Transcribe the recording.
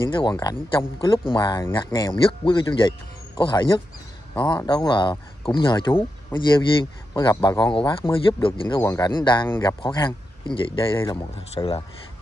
Những cái hoàn cảnh trong cái lúc mà ngặt nghèo nhất quý cô chú anh chị có thể nhất đó, đó là cũng nhờ chú mới gieo duyên, mới gặp bà con cô bác, mới giúp được những cái hoàn cảnh đang gặp khó khăn. Quý anh chị, đây là một thật sự là.